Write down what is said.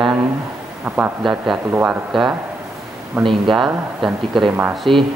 Apabila ada keluarga meninggal dan dikremasi,